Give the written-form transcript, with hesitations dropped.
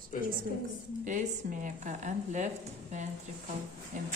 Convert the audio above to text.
Pacemaker. Pacemaker and left ventricle.